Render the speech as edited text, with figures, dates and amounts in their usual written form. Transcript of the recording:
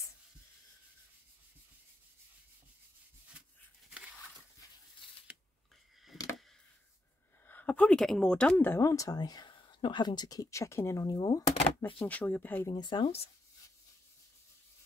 I'm probably getting more done though, aren't I? Not having to keep checking in on you all, making sure you're behaving yourselves.